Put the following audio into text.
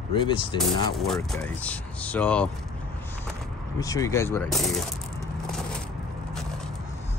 Rivets did not work, guys. So let me show you guys what I did.